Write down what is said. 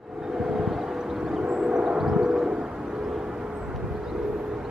(no speech)